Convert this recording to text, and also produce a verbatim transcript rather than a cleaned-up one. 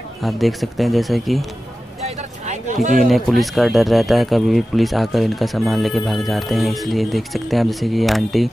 आप देख सकते हैं जैसे कि क्योंकि इन्हें पुलिस का डर रहता है, कभी भी पुलिस आकर इनका सामान लेके भाग जाते हैं, इसलिए देख सकते हैं आप जैसे कि ये आंटी।